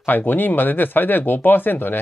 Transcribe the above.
はい、5人までで最大5%ね。